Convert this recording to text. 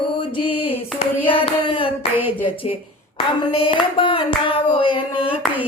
ગુરુજી સૂર્યધન તેજ છે, અમને બનાવો એની.